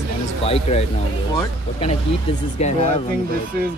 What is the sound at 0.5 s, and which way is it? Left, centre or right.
Speech, left.